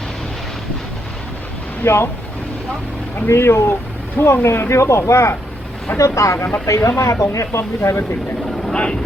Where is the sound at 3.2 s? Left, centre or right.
Left.